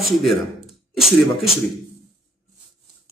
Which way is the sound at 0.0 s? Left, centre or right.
Centre.